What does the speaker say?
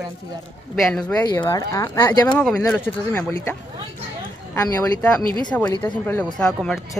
Vean, los voy a llevar a... Ah, ya vengo comiendo los chetos de mi abuelita. A mi abuelita, mi bisabuelita siempre le gustaba comer chetos.